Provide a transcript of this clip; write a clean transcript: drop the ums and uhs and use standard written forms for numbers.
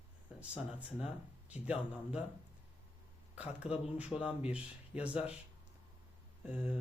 Sanatına ciddi anlamda katkıda bulunmuş olan bir yazar.